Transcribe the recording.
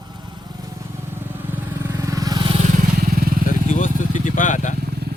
तर ही वस्तुस्थिती पहा आता.